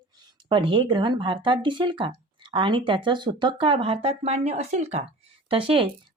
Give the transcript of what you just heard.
पण हे ग्रहण भारतात दिसेल का आणि त्याचं सूतक काळ भारतात मान्य असेल का? तसेच.